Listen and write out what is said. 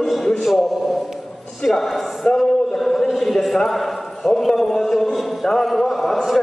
優勝。父が砂の王者金引ですから、本場も同じようにダートは間違い。